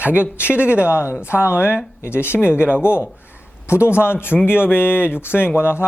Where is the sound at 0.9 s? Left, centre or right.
Left.